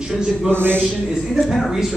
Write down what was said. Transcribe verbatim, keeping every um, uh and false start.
Intrinsic motivation is independent research.